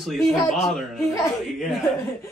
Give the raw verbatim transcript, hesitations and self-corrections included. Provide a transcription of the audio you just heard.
He It's been had bothering he had- everybody. Yeah.